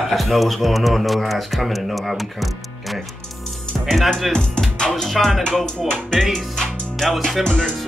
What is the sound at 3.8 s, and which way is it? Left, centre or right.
Music, centre.